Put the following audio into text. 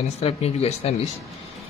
Strapnya juga stainless.